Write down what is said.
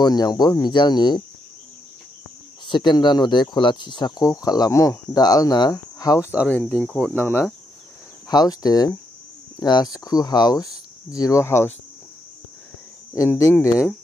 Niangbo mijalni second round-ode 31-ko kal·amo. Da·alna house aro ending-ko on·angna. House-de 9 house, 0 house. Ending-de.